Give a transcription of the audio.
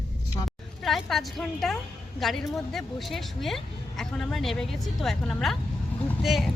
প্রায় 5 ঘন্টা গাড়ির মধ্যে বসে শুয়ে এখন আমরা নেমে গেছি। তো এখন আমরা ঘুরতে।